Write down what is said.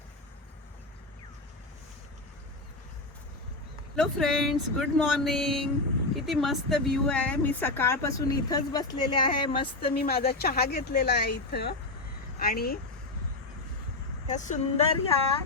Hello friends, good morning. किती मस्त view आहे. मी सकाळपासून इथंच बसलेले आहे. मस्त मी माझा चहा घेतलेला आहे इथं आणि ह्या सुंदर ह्या.